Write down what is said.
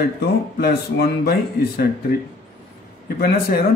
2 plus 1 by Z3. இப்போ என்ன செய்யறோம்?